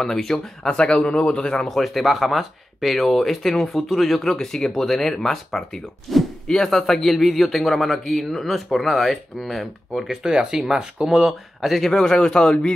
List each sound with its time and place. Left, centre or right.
0.0 s speech: centre
0.7 s a man's voice: centre
1.7 s speech: centre
4.2 s speech: centre
10.2 s speech: centre